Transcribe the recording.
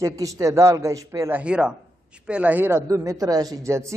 Që kishte dalë nga shpella Hira. Shpella Hira 2 metra është i gjatësi.